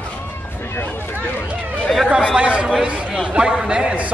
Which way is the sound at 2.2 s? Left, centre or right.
Centre.